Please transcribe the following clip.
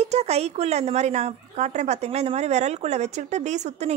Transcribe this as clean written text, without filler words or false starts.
லைட்டாக கைக்குள்ளே இந்த மாதிரி நான் காட்டுறேன் பார்த்தீங்களா, இந்த மாதிரி விரலுக்குள்ளே வச்சுக்கிட்டு அப்படியே சுற்றுனீங்க.